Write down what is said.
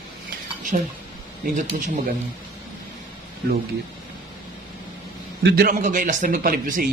Siya, nindot mo siya mag-ano. Lugit. Doon dira man kagay last time nagpalipyo sa.